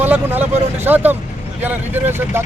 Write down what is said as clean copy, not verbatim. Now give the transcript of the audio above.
వాళ్ళకు 42% ఇలా రిజర్వేషన్.